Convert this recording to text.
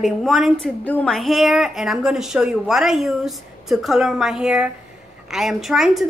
Been wanting to do my hair, and I'm going to show you what I use to color my hair. I am trying to